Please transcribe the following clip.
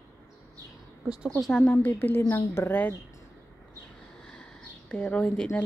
Gusto ko sanang bibili ng bread. Pero hindi na.